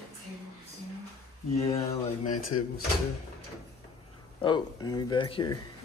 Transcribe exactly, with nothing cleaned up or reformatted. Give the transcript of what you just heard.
Tables, you know? Yeah, I like night tables too. Oh, and we back here.